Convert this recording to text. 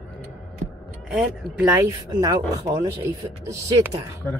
En blijf nou gewoon eens even zitten.